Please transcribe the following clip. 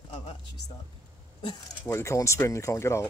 I'm actually stuck. What, you can't spin, you can't get out?